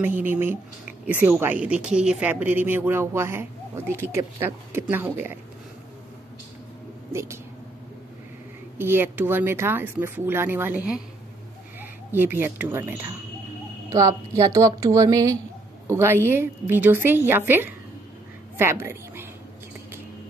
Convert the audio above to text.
महीने में इसे उगाइए। देखिए ये फरवरी में उगा हुआ है और देखिए कब तक कितना हो गया है। देखिए ये अक्टूबर में था, इसमें फूल आने वाले हैं। ये भी अक्टूबर में था। तो आप या तो अक्टूबर में उगाइए बीजों से या फिर फरवरी में। ये देखिए।